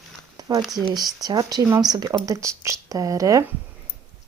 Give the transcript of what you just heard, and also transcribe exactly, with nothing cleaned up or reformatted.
dwadzieścia, czyli mam sobie oddać cztery.